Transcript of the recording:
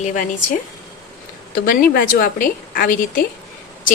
લેવાની છે. તો બંને બાજુ આપણે આવી રીતે.